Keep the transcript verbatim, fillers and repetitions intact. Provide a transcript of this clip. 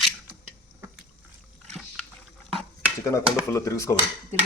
Chicken ಹಾಕೊಂಡು full ತಿರುಗಿಸ್ಕೋಬೇಕು.